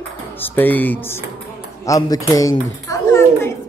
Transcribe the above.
Spades. I'm the king.